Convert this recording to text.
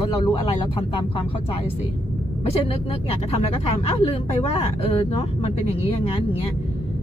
เรารู้อะไรเราทำตามความเข้าใจสิ ไม่ใช่นึกอยากจะทำอะไรก็ทำอ้าวลืมไปว่าเออเนาะมันเป็นอย่างนี้อย่างนั้นอย่างเงี้ย